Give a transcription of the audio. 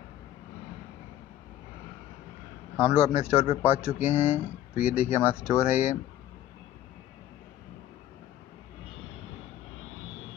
हम लोग अपने स्टोर पे पहुंच चुके हैं। तो ये देखिए हमारा स्टोर है ये।